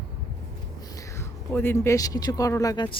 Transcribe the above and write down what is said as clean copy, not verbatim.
ওদিন বেশ কিছু করলা গাছ।